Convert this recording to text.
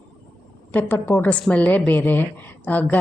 Pepper powder ಸ್ಮೆಲ್ಲೇ ಬೇರೆ.